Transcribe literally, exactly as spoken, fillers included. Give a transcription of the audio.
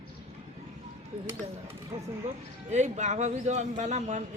পছন্দ। এই বাবা ভিডিও আমি বানাম।